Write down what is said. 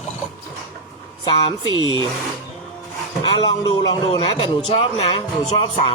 3 4อ่ะลองดูลองดูนะ แต่หนูชอบนะ หนูชอบสาม